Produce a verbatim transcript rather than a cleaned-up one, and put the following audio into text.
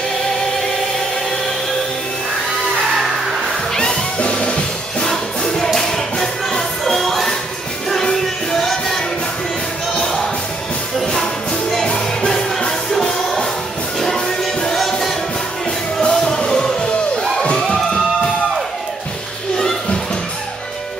Hop into that, bless my soul. I really love that rock and roll. Hop into that, bless my soul. I really love that rock and roll.